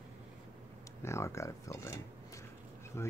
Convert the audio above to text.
Now I've got it filled in. So